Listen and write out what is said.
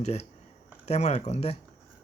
이제 땜을 할 건데.